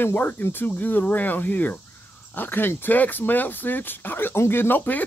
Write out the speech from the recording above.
Working too good around here. I can't text message. I don't get no pictures.